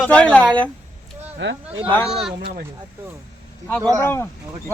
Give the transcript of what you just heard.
ચોઈ લાયા લે. હે? એ બાજુના ગામડામાં છે. આ ગામડામાં.